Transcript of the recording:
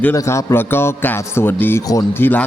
ด้วยนะครับ แล้วก็กราบสวัสดีคนที่รัก